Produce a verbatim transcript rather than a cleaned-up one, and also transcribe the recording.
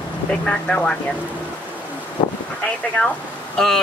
Big Mac, no onions. Anything else? Uh,